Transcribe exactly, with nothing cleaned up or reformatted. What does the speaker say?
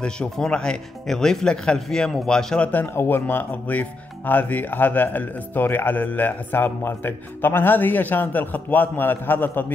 تشوفون راح يضيف لك خلفية مباشرة أول ما تضيف هذه هذا ال story على الحساب مالتك. طبعا هذه هي كانت الخطوات مالت هذا التطبيق.